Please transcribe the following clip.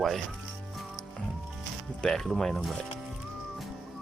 ไหว แตกหรือไม่น้องใบ